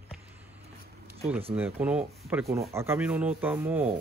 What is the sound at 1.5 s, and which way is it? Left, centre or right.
Speech, centre.